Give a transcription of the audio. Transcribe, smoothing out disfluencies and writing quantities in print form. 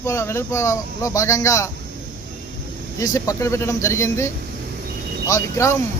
వెడల్పులో భాగంగా తీసి పక్కన పెట్టడం జరిగింది. ఆ విగ్రహం.